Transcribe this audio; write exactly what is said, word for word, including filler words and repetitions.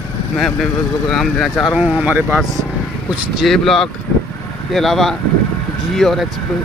मैं अपने को पैगाम देना चाह रहा हूँ। हमारे पास कुछ जे ब्लॉक के अलावा जी और एच।